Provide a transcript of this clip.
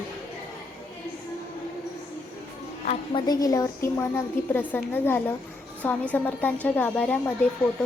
आतमध्ये गेल्यावरती मन अगदी प्रसन्न झालं. स्वामी समर्थांच्या गाभाऱ्यामध्ये फोटो.